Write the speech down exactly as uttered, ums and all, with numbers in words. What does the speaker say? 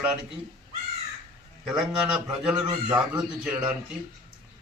తెలంగాణ ప్రజలను జాగృతి చేయడానికి.